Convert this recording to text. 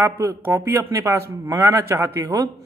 आप कॉपी अपने पास मंगाना चाहते हो।